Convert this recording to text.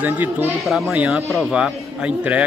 De tudo para amanhã aprovar a entrega.